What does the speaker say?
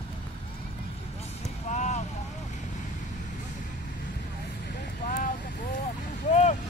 Sem falta. Sem falta, boa, vira o jogo.